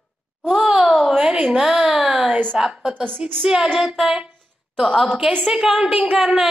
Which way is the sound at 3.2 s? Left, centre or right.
Centre.